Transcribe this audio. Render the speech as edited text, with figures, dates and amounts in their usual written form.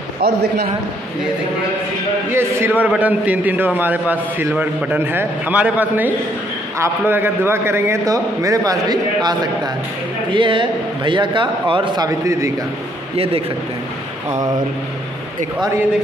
और देखना है, ये देखिए, ये सिल्वर बटन, तीन तीन तो हमारे पास सिल्वर बटन है। हमारे पास नहीं, आप लोग अगर दुआ करेंगे तो मेरे पास भी आ सकता है। ये है भैया का और सावित्री दी का, ये देख सकते हैं। और एक और ये देख।